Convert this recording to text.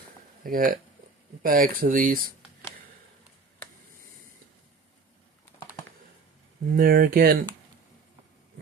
I got bags of these. And there again.